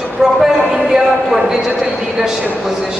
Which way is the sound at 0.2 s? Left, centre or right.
Centre.